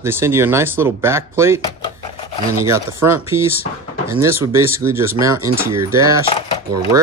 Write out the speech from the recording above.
They send you a nice little back plate, and then you got the front piece, and this would basically just mount into your dash or